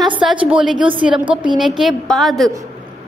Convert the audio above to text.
सच बोलेगी उस सीरम को पीने के बाद।